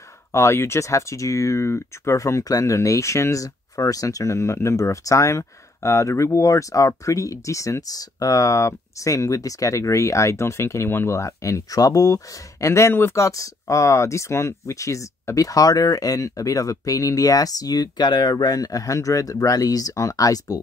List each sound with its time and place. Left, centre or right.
0.3 s speech: left